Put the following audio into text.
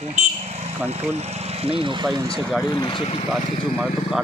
Control नहीं हो पाई उनसे गाड़ी नीचे की कार के जो मारा तो कार।